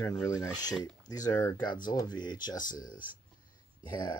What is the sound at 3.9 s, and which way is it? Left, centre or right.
Speech, centre.